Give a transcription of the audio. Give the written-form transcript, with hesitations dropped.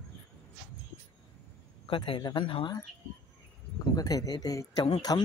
Có thể là văn hóa, cũng có thể để chống thấm.